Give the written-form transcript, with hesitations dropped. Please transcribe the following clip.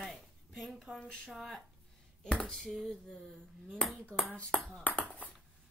Ping pong shot into the mini glass cup.